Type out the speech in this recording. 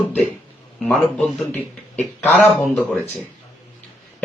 বিরুদ্ধে মানববন্ধনটি কারা বন্ধ করেছে?